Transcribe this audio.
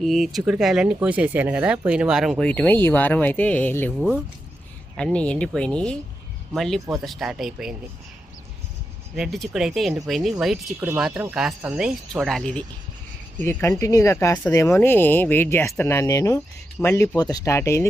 ఈ చిక్కుడుకాయలన్నీ కోసేసాను కదా, పోయిన వారం కోయటమే, ఈ వారం అయితే లేవు, అన్నీ ఎండిపోయినాయి. మళ్ళీ పూత స్టార్ట్ అయిపోయింది. రెడ్ చిక్కుడు అయితే ఎండిపోయింది, వైట్ చిక్కుడు మాత్రం కాస్తుంది. చూడాలి, ఇది కంటిన్యూగా కాస్తుందేమో అని వెయిట్ చేస్తున్నాను నేను. మళ్ళీ పూత స్టార్ట్ అయింది.